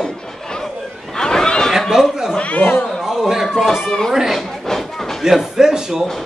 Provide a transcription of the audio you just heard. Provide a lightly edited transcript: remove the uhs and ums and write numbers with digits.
And both of them rolling all the way across the ring. The official.